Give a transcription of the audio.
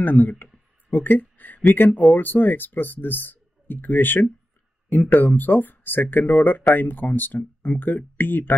എന്ന് കിട്ടും. Okay, we can also express this equation in terms of second order time constant. നമുക്ക് T.